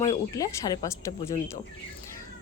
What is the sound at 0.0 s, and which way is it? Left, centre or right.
A woman's voice, centre.